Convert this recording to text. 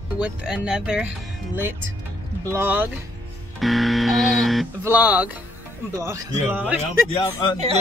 With another lit blog, vlog.